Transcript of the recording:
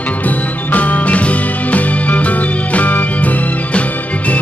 (no speech)